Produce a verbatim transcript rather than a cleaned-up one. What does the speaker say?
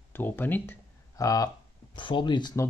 to open it. Uh, probably it's not.